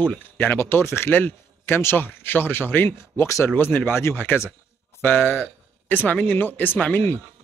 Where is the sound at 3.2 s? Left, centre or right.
Left.